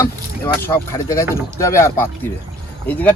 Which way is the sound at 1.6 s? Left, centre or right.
Centre.